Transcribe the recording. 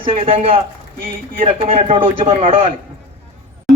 విధంగా ఈ రకమైనటువంటి ఉద్యమం నడవాలి.